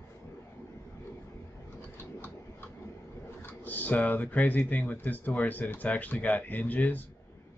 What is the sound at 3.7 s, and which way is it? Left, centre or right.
Speech, left.